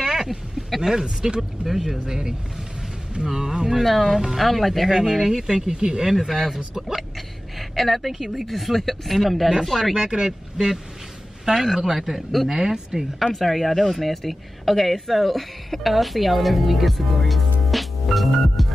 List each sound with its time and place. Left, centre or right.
0.0 s a sound: centre
1.2 s speech: right
1.7 s speech: centre
2.0 s speech: right
3.8 s speech: centre
5.1 s speech: centre
5.7 s speech: right
6.0 s speech: centre
7.7 s speech: centre
9.9 s speech: right
11.5 s speech: centre
12.4 s speech: centre
13.2 s a woman's voice: centre